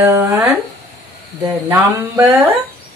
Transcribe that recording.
Learn the number.